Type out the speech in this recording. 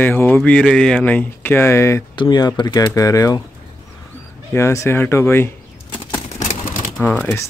हो भी रहे या नहीं, क्या है, तुम यहाँ पर क्या कर रहे हो, यहाँ से हटो भाई। हाँ इस।